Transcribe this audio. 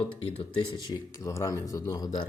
І до 1000 кг з одного дерева.